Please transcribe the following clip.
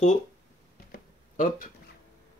Pro. Hop.